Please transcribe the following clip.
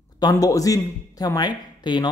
Toàn bộ zin theo máy thì nó.